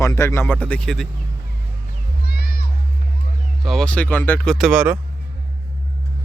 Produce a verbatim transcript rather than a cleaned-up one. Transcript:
Contact নাম্বারটা দেখিয়ে দিই, তো অবশ্যই কন্ট্যাক্ট করতে পারো।